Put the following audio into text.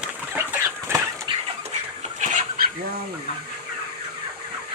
Ya.